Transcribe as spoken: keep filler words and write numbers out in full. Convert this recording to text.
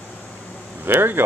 There you go.